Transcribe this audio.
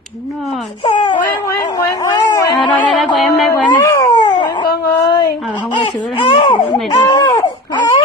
Đúng rồi. Ngoan ngoan ngoan ngoan ngoan. À, rồi đây, đây của em đây, của em này. Ngoan con ơi. À, không có sữa, không có sữa, mệt rồi.